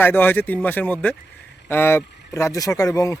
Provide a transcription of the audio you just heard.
রায় দেওয়া হয়েছে 3 মাসের মধ্যে রাজ্য সরকার এবং